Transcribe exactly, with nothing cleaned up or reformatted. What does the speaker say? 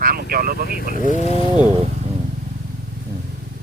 หาหมองจอดรถบ่มีคน โอ้อืม อืม